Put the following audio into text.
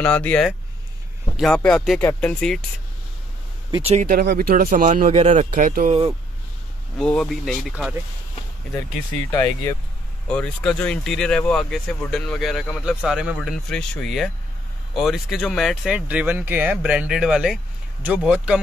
बना दिया है। यहाँ पे आती है कैप्टन सीट्स। पीछे की तरफ अभी थोड़ा सामान वगैरह रखा है तो वो अभी नहीं दिखा रहे। इधर की सीट आएगी अब। और इसका जो इंटीरियर है वो आगे से वुडन वगैरह का, मतलब सारे में वुडन फिनिश हुई है। और इसके जो मैट्स हैं ड्रिवन के हैं, ब्रांडेड वाले, जो बहुत कम।